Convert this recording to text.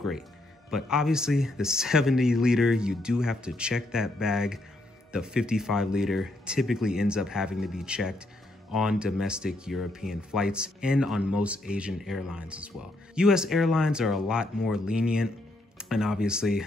Great. But obviously the 70 liter, you do have to check that bag. The 55 liter typically ends up having to be checked on domestic European flights and on most Asian airlines as well. US airlines are a lot more lenient, and obviously